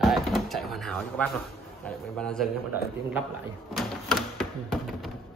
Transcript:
Đấy, chạy hoàn hảo cho các bác rồi. Đấy, bên ban dâng nhé, đợi tí mình lắp lại.